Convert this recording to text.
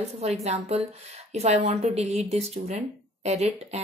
So for example, if I want to delete this student, edit.